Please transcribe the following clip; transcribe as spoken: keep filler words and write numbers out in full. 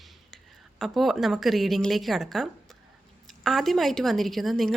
അപ്പോൾ നമുക്ക് റീഡിങ്ങിലേക്ക് കടക്കാം. ആദ്യമായിട്ട് വന്നിരിക്കുന്നത് നിങ്ങൾ.